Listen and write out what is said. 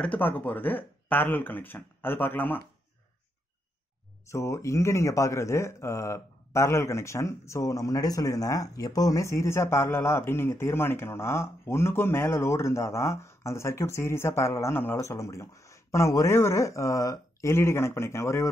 அடுத்து பார்க்க போகிறது பேரலல் கனெக்ஷன். அது பார்க்கலாமா? ஸோ இங்கே நீங்கள் பார்க்குறது parallel connection. So நான் முன்னாடியே சொல்லியிருந்தேன், எப்போவுமே சீரியஸாக பேரலாக அப்படின்னு நீங்கள் தீர்மானிக்கணும்னா ஒன்றுக்கும் மேலே லோடு இருந்தால் தான் அந்த சர்க்கியூட் சீரியஸாக பேரலாக நம்மளால் சொல்ல முடியும். இப்போ நான் ஒரே ஒரு எல்இடி கனெக்ட் பண்ணியிருக்கேன், ஒரே ஒரு.